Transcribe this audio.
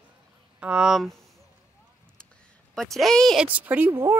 But today it's pretty warm.